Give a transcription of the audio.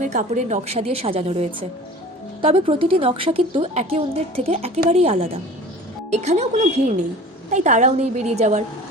কাপড়ের নকশা দিয়ে সাজানো রয়েছে। তবে প্রতিটি নকশা কিন্তু একে অন্যের থেকে একেবারেই আলাদা। এখানেও কোনো ভিড় নেই, তাই তারাও নেই বেরিয়ে যাওয়ার।